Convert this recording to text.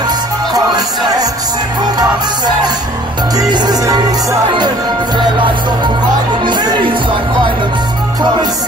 Common sense, simple common sense. Jesus need excitement. If their lives don't provide it, it's like violence. Common sense.